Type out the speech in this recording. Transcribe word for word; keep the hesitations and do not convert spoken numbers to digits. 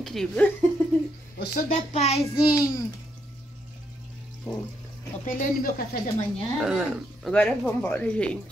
Incrível. Eu sou da paz, hein? Tô pelando meu café da manhã. Ah, agora vambora, gente.